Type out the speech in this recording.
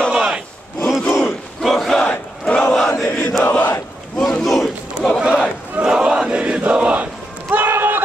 Бунтуй, кохай, права не віддавай! Бунтуй, кохай, права не віддавай!